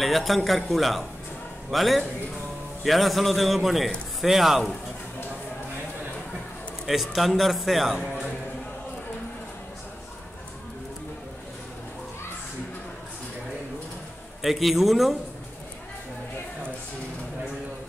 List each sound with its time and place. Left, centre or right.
0.0 s a man's voice: centre
6.9 s a man's voice: centre
14.4 s a man's voice: centre